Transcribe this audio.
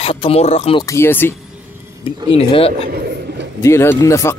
حطموا الرقم القياسي بالانهاء ديال هذا النفق.